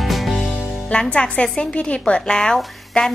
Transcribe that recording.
หลังจากเสร็จสิ้นพิธีเปิดแล้วได้